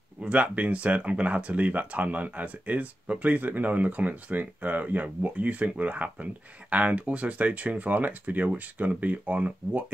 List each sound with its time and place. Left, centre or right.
0.2 s speech: right